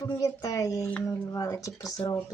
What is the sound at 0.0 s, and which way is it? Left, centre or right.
Speech, left.